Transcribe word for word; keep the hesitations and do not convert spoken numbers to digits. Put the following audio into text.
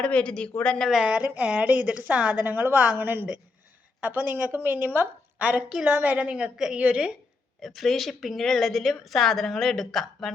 പേര് ഇതിൽ കൂടെ തന്നെ വേറെ ആഡ് ചെയ്തിട്ട് സാധനങ്ങൾ വാങ്ങുന്നുണ്ട്. അപ്പോൾ നിങ്ങൾക്ക് മിനിമം അര കിലോ വരെ നിങ്ങൾക്ക് ഈ ഒരു ഫ്രീ ഷിപ്പിങ്ങിലുള്ളതിൽ സാധനങ്ങൾ എടുക്കാം. വൺ.